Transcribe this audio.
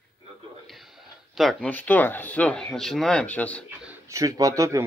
Так, ну что, все, начинаем. Сейчас чуть потопим.